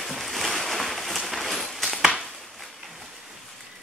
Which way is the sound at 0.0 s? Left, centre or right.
Centre.